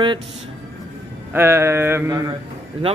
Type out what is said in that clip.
It's not.